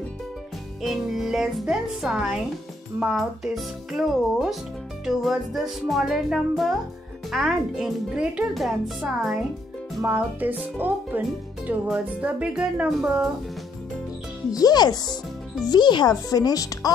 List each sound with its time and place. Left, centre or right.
0.8 s music: centre
9.0 s speech: centre
10.0 s speech: right
14.5 s a child's voice: left
15.7 s speech: left